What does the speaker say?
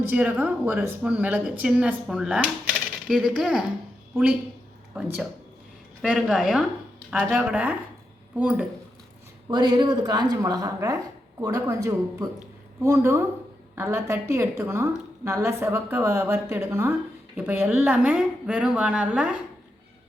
ஜீரகம், ஒரு ஸ்பூன் மிளகு சின்ன ஸ்பூனில். இதுக்கு புளி கொஞ்சம், பெருங்காயம், அதை விட பூண்டு ஒரு 20 காஞ்ச மிளகாங்க, கூட கொஞ்சம் உப்பு. பூண்டும் நல்லா தட்டி எடுத்துக்கணும், நல்லா செவக்க வறுத்து எடுக்கணும். இப்போ எல்லாமே வெறும் வாணலில்.